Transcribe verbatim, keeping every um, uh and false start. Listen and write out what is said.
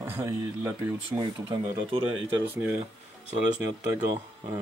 I lepiej utrzymuje tą temperaturę i teraz niezależnie od tego,